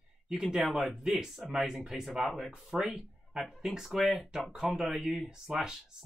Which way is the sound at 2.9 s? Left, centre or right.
Centre.